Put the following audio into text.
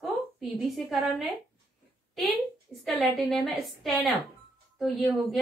को पीबी से करा हमने। टिन, इसका लैटिन नेम है स्टेनम, तो ये हो गया।